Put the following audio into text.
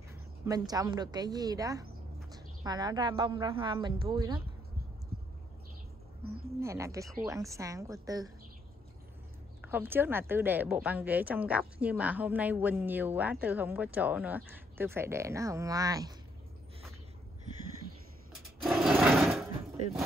Mình trồng được cái gì đó mà nó ra bông ra hoa mình vui lắm. Này là cái khu ăn sáng của Tư. Hôm trước là Tư để bộ bàn ghế trong góc, nhưng mà hôm nay quỳnh nhiều quá, Tư không có chỗ nữa, Tư phải để nó ở ngoài. Tư.